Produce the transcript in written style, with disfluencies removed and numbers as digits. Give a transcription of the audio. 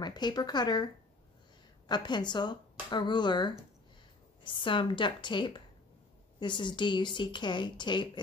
My paper cutter, a pencil, a ruler, some duct tape. This is DUCK tape.